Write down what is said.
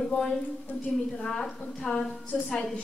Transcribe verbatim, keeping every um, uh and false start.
Wohlwollen und dir mit Rat und Tat zur Seite.